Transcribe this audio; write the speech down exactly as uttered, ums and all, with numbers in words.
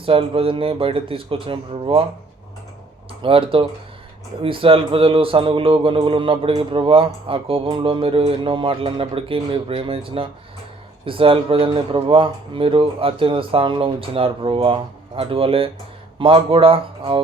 Israel ప్రజల్ని బయటకు తీసుకొచ్చిన ప్రభా, వారితో ఇస్రాయల్ ప్రజలు సనుగులు గొనుగులు ఉన్నప్పటికీ ప్రభా, ఆ కోపంలో మీరు ఎన్నో మాటలు అన్నప్పటికీ మీరు ప్రేమించిన ఇస్రాయల్ ప్రజల్ని ప్రభా మీరు అత్యున్నత స్థానంలో ఉంచినారు ప్రభా. అటువలే మాకు కూడా.